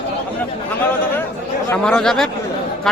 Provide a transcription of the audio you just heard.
আমারও যাবে।